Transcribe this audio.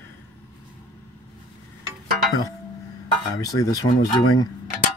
Well, obviously this one was doing